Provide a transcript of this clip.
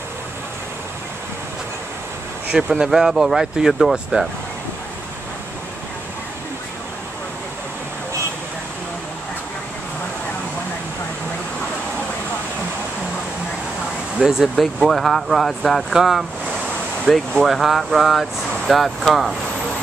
Shipping available right to your doorstep. Visit bigboyhotrods.com, bigboyhotrods.com.